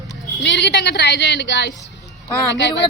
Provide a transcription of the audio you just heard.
మీరు గిట్టంగా ట్రై చేయండి గాయ్స్. మీరు కూడా.